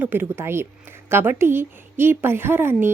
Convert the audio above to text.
పెరుగుతాయి. కాబట్టి ఈ పరిహారాన్ని.